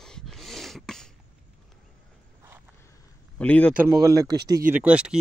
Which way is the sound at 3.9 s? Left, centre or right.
Centre.